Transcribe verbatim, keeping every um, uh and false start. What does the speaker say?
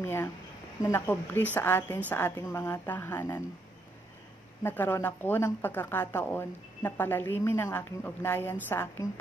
Na nakubli sa atin sa ating mga tahanan. Nagkaroon ako ng pagkakataon na palalimin ang aking ugnayan sa aking